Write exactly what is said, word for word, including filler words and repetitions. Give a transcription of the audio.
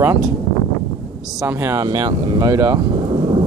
Front. Somehow mount the motor.